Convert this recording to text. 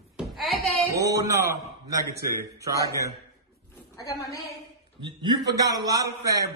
All right, babe. Oh, no. Negative. Try again. I got my mask. You forgot a lot of fabric.